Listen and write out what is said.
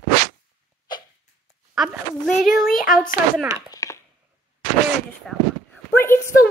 I'm literally outside the map. And I just fell. But it's the